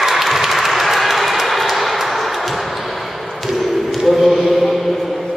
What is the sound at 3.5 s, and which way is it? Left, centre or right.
Chant, centre.